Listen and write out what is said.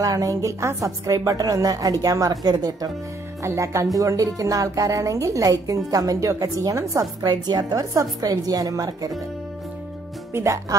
ആണെങ്കിൽ ആ subscribe button ഒന്ന് അടിക്കാൻ മറക്കരുത് കേട്ടോ. അല്ല, കണ്ടുകൊണ്ടിരിക്കുന്ന ആൾക്കാരാണെങ്കിൽ ലൈക്കും കമന്റും ഒക്കെ ചെയ്യണം. സബ്സ്ക്രൈബ് ചെയ്യാത്തവർ സബ്സ്ക്രൈബ് ചെയ്യാനും മറക്കരുത്. ഇത്.